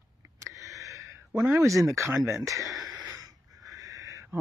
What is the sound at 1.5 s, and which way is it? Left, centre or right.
Speech, right.